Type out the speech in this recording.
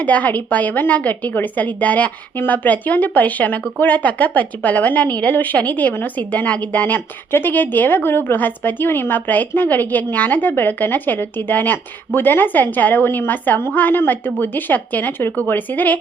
ಅಡಿಪಾಯವನ್ನು ಗಟ್ಟಿಗೊಳಿಸಲಿದ್ದಾರೆ. ನಿಮ್ಮ ಪ್ರತಿಯೊಂದು ಪರಿಶ್ರಮಕ್ಕೂ ಕೂಡ ತಕ್ಕ ಪ್ರತಿಫಲವನ್ನು ನೀಡಲು ಶನಿದೇವನು ಸಿದ್ಧನಾಗಿದ್ದಾನೆ. ಜೊತೆಗೆ ದೇವಗುರು ಬೃಹಸ್ಪತಿಯು ನಿಮ್ಮ ಪ್ರಯತ್ನಗಳಿಗೆ ಜ್ಞಾನದ ಬೆಳಕನ್ನು ಚೆಲ್ಲುತ್ತಿದ್ದಾನೆ. ಬುಧನ ಸಂಚಾರವು ನಿಮ್ಮ ಸಂವಹನ ಮತ್ತು ಬುದ್ಧಿಶಕ್ತಿಯನ್ನು ಚುರುಕುಗೊಳಿಸಿದರೆ.